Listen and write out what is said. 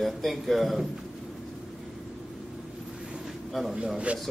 I think, I don't know, I got so